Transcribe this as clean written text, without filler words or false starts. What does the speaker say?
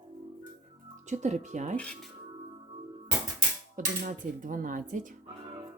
4, 5, 11, 12.